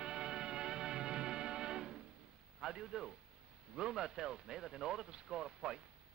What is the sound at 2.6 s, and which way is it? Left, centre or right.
A man's voice, centre.